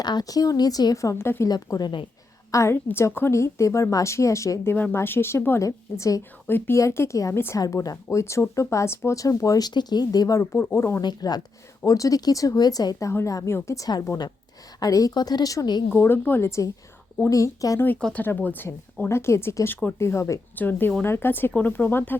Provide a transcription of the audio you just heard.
আখিও নিজে ফর্মটা fill up করে নেয়। আর যখনই দেবার মাসি আসে, দেবার মাসি এসে বলে যে ওই পিআরকে আমি ছাড়বো না, ওই ছোট্ট 5 বছর বয়স থেকেই দেবার উপর ওর অনেক রাগ, ওর যদি কিছু হয়ে যায় তাহলে আমি ওকে ছাড়বো না। আর এই কথাটা শুনে গৌরব বলে যে উনি কেন এই কথাটা বলছেন, ওনাকে জিজ্ঞেস করতেই হবে, যদি ওনার কাছে কোনো প্রমাণ থাকে।